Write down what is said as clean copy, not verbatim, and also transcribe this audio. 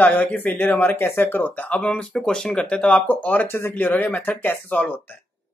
आ गया कि फेलियर हमारा कैसे अकर होता है। अब हम इस पे क्वेश्चन करते हैं तब आपको और अच्छे से क्लियर होगा मेथड कैसे सॉल्व होता है।